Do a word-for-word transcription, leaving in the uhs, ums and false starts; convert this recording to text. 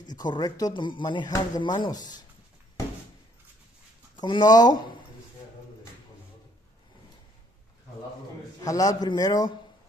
Correcto manejar de manos. ¿Cómo no? Jalar primero.